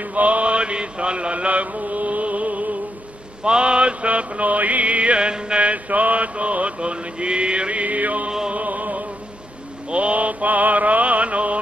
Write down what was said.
Βόλης αλλαλαγμού, πάσα πνοή ενεσάτω τον Κύριον, ο παράνομ.